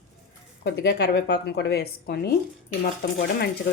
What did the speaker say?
కొద్దిగా కరివేపాకును కూడా వేసుకొని ఈ మొత్తం కూడా మంచిగా.